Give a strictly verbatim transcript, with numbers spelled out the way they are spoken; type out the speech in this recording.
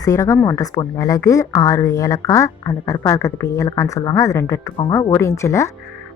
சீரகம், ஒன்றரை ஸ்பூன் மிளகு, ஆறு ஏலக்காய், அந்த கருப்பாக இருக்கிறது பெரிய ஏலக்காய்ன்னு சொல்லுவாங்க, அது ரெண்டு எடுத்துக்கோங்க. ஒரு இன்ச்சில்.